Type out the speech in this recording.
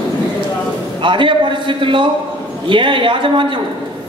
అదే పరిస్థితుల్లో ఏ యాజమాన్యం